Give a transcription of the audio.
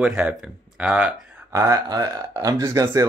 What happened. I'm just gonna say it